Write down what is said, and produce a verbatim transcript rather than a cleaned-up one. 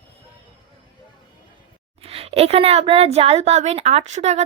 এখানে আপনারা জাল পাবেন আটশো টাকা।